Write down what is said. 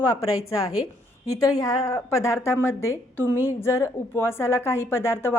वापरायचं आहे. इथं ह्या पदार्थामध्ये तुम्ही जर उपवासाला काही पदार्थ.